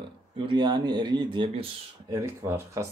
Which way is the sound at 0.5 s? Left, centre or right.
Centre.